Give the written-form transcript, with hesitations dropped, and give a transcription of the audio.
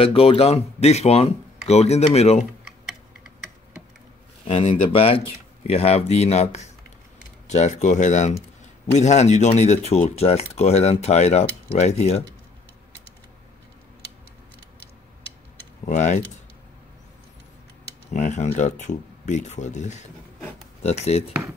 It goes on, this one goes in the middle, and in the back you have the nuts. Just go ahead and, with hand, you don't need a tool, just go ahead and tie it up right here. Right. My hands are too big for this. That's it.